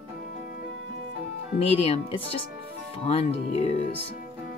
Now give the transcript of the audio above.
medium. It's just fun to use.